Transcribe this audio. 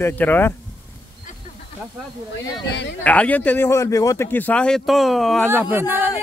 Quiero ver. ¿Alguien te dijo del bigote quizás y todo? Anda, pero...